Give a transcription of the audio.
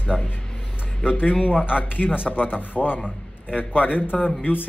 Eu tenho aqui nessa plataforma 40 mil.